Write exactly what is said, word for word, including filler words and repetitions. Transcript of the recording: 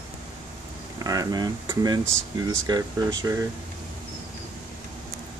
Alright, man. Commence. Do this guy first right here.